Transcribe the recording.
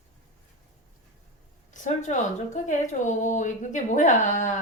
설전 좀 크게 해줘. 그게 뭐야.